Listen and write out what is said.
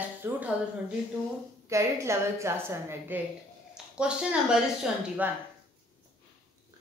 2022 credit level class 7 8. Question number is 21.